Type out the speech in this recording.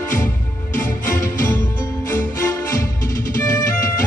(no speech)